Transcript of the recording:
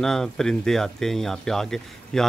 ना परिंदे आते हैं यहाँ पे आके। यहाँ।